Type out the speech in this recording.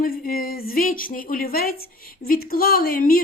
Звичний олівець, відклали.